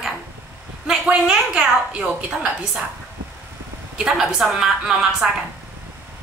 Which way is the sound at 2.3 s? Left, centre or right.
Centre.